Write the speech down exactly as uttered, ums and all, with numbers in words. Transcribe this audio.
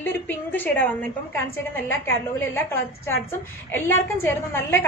നല്ലൊരു പിങ്ക് ഷെയ്ഡാണ് വന്നത്. ഇപ്പം കാണിച്ചേക്കുന്ന എല്ലാ കാറ്റലോഗിലെ എല്ലാ കളർ ചാർട്ട്സും എല്ലാവർക്കും ചേർന്ന നല്ല.